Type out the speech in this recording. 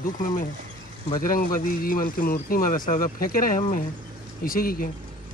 दुख में मैं बजरंग बली जी मन के मूर्ति मन सब फेंके रहे हम मैं, इसे की के।